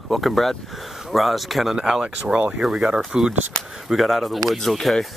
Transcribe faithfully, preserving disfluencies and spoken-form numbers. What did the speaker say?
Welcome, Brad, Roz, Kenan, Alex. We're all here. We got our foods. We got out of the woods okay.